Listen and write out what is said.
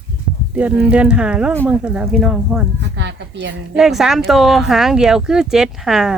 เดือนหาล่องเบิ่งสนแล้วพี่น้องฮ้อน อากาศก็เปลี่ยน เลขสามโตวหางเดียวคือ75